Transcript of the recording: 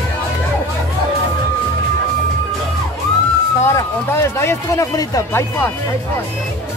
Stadig, onthou is nou eers 20 minute. Byt vas, byt vas.